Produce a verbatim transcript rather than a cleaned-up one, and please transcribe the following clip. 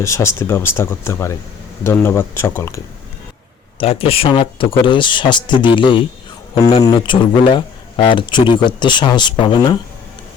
শাস্তি ব্যবস্থা করতে পারে। ধন্যবাদ সকলকে। তাকে শনাক্ত করে শাস্তি দিলেই অন্যান্য চোরগুলা আর চুরি করতে সাহস পাবে না।